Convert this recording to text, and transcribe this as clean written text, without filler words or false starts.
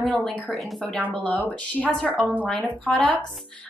I'm gonna link her info down below, but she has her own line of products.